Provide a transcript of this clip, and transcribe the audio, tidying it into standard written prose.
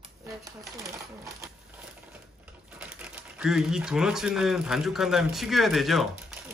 네, 자신 있습니다. 이 도너츠는 반죽한 다음에 튀겨야 되죠?